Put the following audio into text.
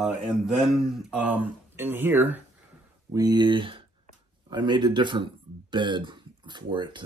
And then in here, I made a different bed for it.